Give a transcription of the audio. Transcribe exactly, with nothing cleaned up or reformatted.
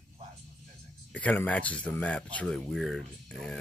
It kind of matches the map. It's really weird. And